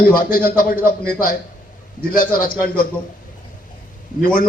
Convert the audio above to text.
मी भारतीय जनता पार्टीचा नेता आहे, जिल्ह्याचं राजकारण करतो. निवडणूक.